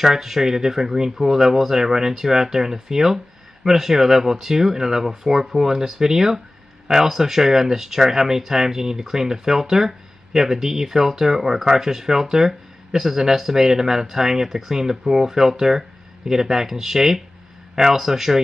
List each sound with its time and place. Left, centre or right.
0.0 s speech: centre